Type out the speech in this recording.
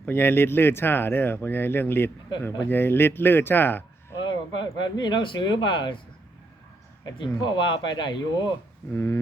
พ่อใหญ่ฤทธิ์ลือชาเด้อพ่อใหญ่เรื่องฤทธิ์เออพ่อใหญ่ฤทธิ์ลือชา เออเพิ่นมีหนังสือมาก็สิพ่อว่าไปได้อยู่ อื